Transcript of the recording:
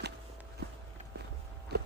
(no speech)